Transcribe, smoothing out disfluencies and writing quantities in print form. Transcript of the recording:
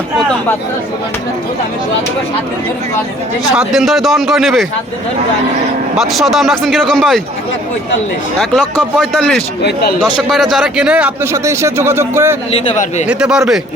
প্রথম বাচ্চা 16 লিটার দুধ আমি দোয়া দেবো, 7 দিন ধরে দোয়া নেবে, ঠিক আছে? 7 দিন ধরে দহন করে নেবে। 7 দিন ধরে দোয়া নেবে। বাচ্চা সহ দাম রাখছেন কিরকম ভাই? 1,45,000। 1,45,000। 45। দর্শক ভাইরা যারা কেনে আপনার সাথে এসে যোগাযোগ করে নিতে পারবে। নিতে পারবে।